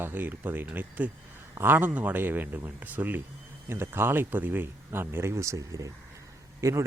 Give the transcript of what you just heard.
இருப்பதை நினைத்து ஆனந்தம் அடைய வேண்டும் என்று சொல்லி இந்த காலை பதிவை நான் நிறைவு செய்கிறேன். என்னுடைய.